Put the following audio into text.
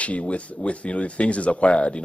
With the things he's acquired.